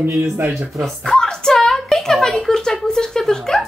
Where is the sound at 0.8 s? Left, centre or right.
Centre.